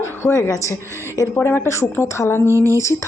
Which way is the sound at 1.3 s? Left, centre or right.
Left.